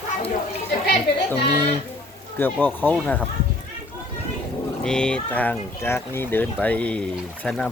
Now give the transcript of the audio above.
ตรงนี้เกือบว่าเขานะครับ นี่ทางจากนี้เดินไป สนาม